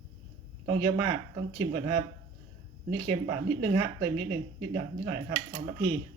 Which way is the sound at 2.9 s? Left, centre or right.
Right.